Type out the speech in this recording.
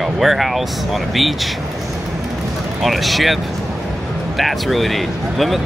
A warehouse, on a beach, on a ship. That's really neat.